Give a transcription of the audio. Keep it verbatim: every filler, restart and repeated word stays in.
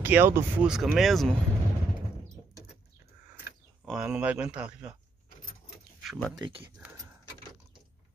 Que é o do Fusca mesmo. Ó, ela não vai aguentar, aqui, ó. Deixa eu bater aqui.